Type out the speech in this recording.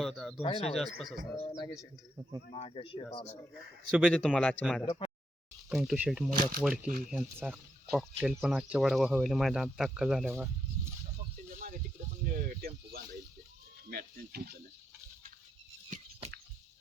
200च्या आसपास असणार. शुभेच्छा तुम्हाला आजच्या मैदान. पिंटू शेठ मोडक वडकी यांचा कॉकटेल पण आजच्या वडगाव हवेली मैदानात दाखल झाला बा. मागे तिकडे पण टेम्पो बांधायचे, मॅट त्यांची.